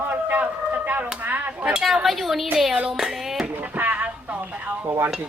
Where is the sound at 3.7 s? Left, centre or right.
Right.